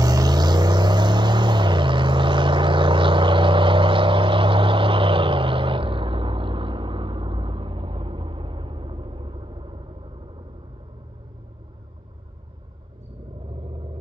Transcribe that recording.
(no speech)